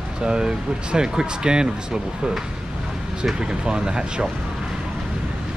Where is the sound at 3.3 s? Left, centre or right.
Centre.